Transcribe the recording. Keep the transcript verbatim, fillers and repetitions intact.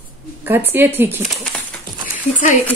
გაწიეთ იქითო. იცა.